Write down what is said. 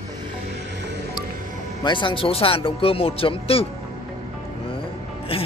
Máy xăng số sàn, động cơ 1.4. Đấy.